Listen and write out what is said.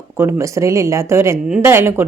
കുടുംബശ്രീയിലില്ലാത്തവരെന്തായാലും.